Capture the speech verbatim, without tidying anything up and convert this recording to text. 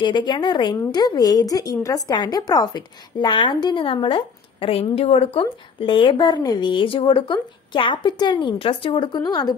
ഏതൊക്കെയാണ്? Rent, wage, interest and profit. ലാൻഡിന് നമ്മൾ rent കൊടുക്കും, ലേബറിന് വേജ് കൊടുക്കും, ക്യാപിറ്റലിന് ഇൻട്രസ്റ്റ് കൊടുക്കുന്നു. അത്.